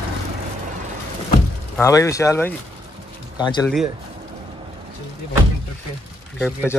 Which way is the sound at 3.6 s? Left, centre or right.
Centre.